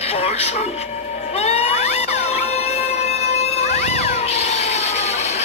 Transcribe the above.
Força.